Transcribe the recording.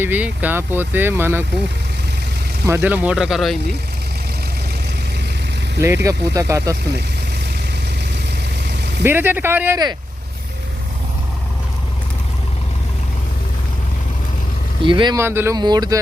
ఇవి కాకపోతే మనకు మధ్యలో మోటార్ ఖరాబ్ అయింది, లేట్గా పూత కాతొస్తుంది. బీర చెట్టు కారేరే. ఇవే మందులు 3.